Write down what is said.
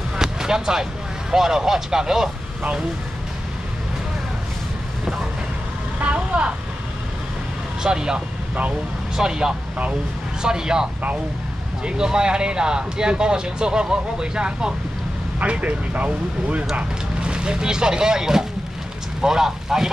点菜，看了看一工了。豆腐。豆腐啊。蒜梨啊。豆腐。蒜梨啊。豆腐。蒜梨啊。豆腐。这个莫按呢啦，你爱讲我清楚，我袂使按讲。啊，彼块是豆腐，无啥？你比蒜梨阁较要啦，无啦，来。